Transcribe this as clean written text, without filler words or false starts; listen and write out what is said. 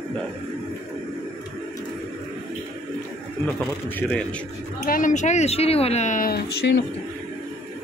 لا لا، قلنا طماطم شيريه مش لا أنا مش عايزه شيري ولا شيري نقطة.